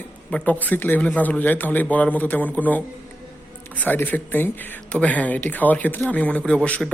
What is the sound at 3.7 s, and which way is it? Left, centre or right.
A man's voice, left.